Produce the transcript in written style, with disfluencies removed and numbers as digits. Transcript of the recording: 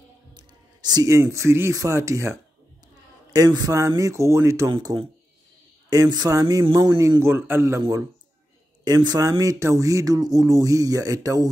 Si en firii Faatiha, en faamii ko woni ton kon, en faamii mawningol Alla ngol, en faamii tawhiidul uluhiyya e.